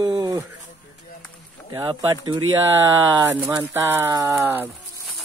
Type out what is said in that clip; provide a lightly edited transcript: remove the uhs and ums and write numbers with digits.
Dapat durian, mantap.